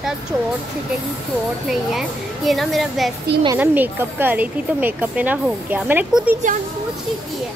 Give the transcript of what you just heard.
चोट, ठीक है, ये चोट नहीं है, ये ना मेरा वैसे ही मैं ना मेकअप कर रही थी तो मेकअप में ना हो गया, मैंने खुद ही जानबूझ के की है।